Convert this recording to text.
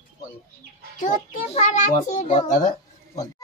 চুটি পড়া ছিল।